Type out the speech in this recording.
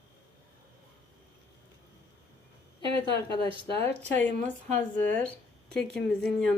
Evet arkadaşlar, çayımız hazır. Kekimizin yanında.